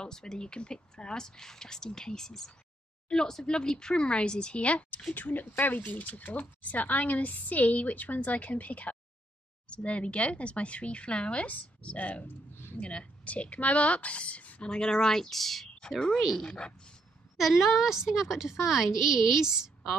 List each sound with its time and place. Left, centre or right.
0.0 s speech: centre
5.1 s a woman's voice: left
9.7 s a woman's voice: left
14.6 s speech: left; by 15.7 s centre
16.4 s speech: left
17.4 s a woman's voice: centre